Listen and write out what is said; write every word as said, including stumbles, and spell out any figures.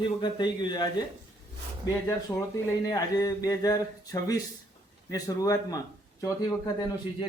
વખત થઈ ગયું છે. આજે બે હજાર સોળથી લઈને આજે બે હજાર છવ્વીસની શરૂઆતમાં ચોથી વખત એનું સિઝેરિયન.